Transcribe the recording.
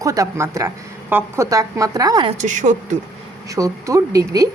তাপমাত্রা। কক্ষ তাপমাত্রা মানে হচ্ছে 70 ডিগ্রি।